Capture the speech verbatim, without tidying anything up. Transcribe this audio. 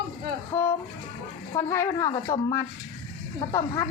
โคม คนไทยเพิ่นฮ้องข้าวต้มมัดข้าวต้มพัด.